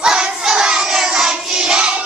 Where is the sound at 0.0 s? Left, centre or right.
Centre.